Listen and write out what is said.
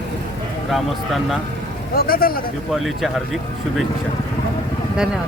ग्रामस्थांना दीपावलीच्या हार्दिक शुभेच्छा. धन्यवाद.